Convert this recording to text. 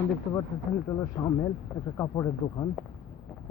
দেখতে পাচ্ছেন এটা হলো সামেল একটা কাপড়ের দোকান।